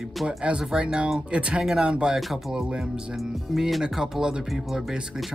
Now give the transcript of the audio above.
But as of right now, it's hanging on by a couple of limbs, and me and a couple other people are basically trying